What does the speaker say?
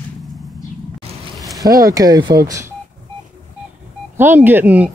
Okay, folks. I'm getting